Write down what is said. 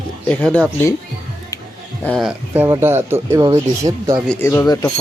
এখানে আপনি পেপারটা তো এভাবে দিয়েছেন, তো আমি এভাবে একটা।